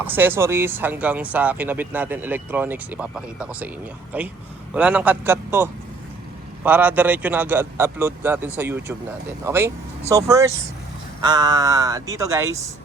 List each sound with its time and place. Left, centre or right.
0.0 s speech: centre